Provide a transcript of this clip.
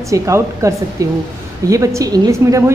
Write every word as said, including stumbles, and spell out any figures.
Checkout कर सकते हो। ये बच्चे इंग्लिश मीडियम हो।